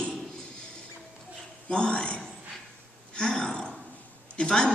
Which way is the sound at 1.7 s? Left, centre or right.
Left.